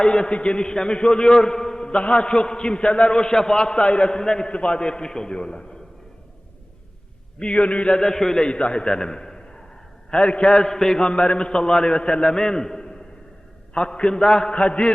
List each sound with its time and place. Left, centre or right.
0.0 s a man's voice: left
7.3 s a man's voice: left
8.0 s a man's voice: centre
10.1 s a man's voice: left
10.7 s a man's voice: centre
11.0 s a man's voice: left
13.7 s a man's voice: left
14.5 s a man's voice: left